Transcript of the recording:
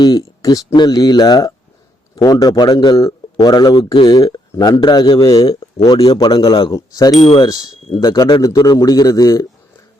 கிருஷ்ணலீலா போன்ற படங்கள் ஓரளவுக்கு நன்றாகவே ஓடிய படங்களாகும். சரி வியூவர்ஸ், இந்த கண்டனம் இத்துடன் முடிகிறது.